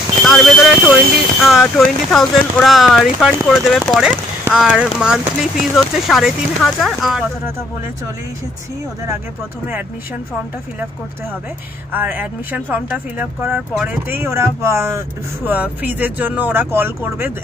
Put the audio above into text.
তার ভেতরে 20,000 ওরা রিফান্ড করে দেবে পরে। আর মান্থলি ফিজ হচ্ছে 3500। আর কথা টথা বলে চলে এসেছি। ওদের আগে প্রথমে অ্যাডমিশন ফর্মটা ফিল আপ করতে হবে, আর অ্যাডমিশন ফর্মটা ফিল আপ করার পরেতেই ওরা ফিজের জন্য ওরা কল করবে।